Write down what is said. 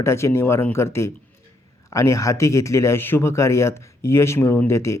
निवारण करते आणि हाती घेतलेल्या शुभ कार्यात यश मिळवून देते.